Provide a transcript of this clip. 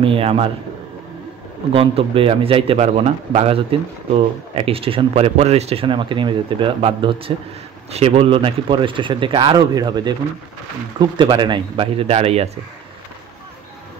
আমি আমার গন্তব্যে আমি যাইতে পারবো না বাঘাযতীন। তো এক স্টেশন পরে পরের স্টেশনে আমাকে নেমে যেতে বাধ্য হচ্ছে। সে বলল নাকি পরের স্টেশন থেকে আরও ভিড় হবে। দেখুন ঢুকতে পারে নাই, বাহিরে দাঁড়িয়ে আছে।